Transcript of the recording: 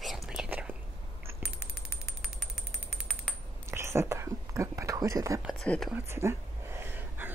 50 миллилитров. Красота. Как подходит, да, по цвету вот сюда.